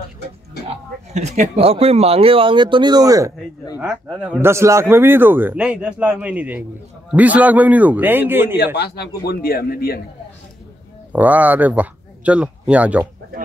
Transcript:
और कोई मांगे वांगे तो नहीं दोगे? 10 लाख में भी नहीं दोगे? नहीं, 10 लाख में नहीं देंगे। 20 लाख में भी नहीं दोगे? देंगे नहीं। 5 लाख को बोल दिया हमने, दिया नहीं। वाह अरे वाह, चलो यहाँ आ जाओ।